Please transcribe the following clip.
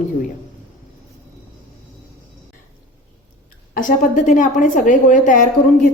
घेऊया. अशा पद्धतीने आपण हे सगळे गोळे तयार करून घेतले.